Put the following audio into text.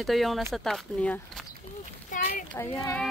Ito yung nasa top niya. Ayan.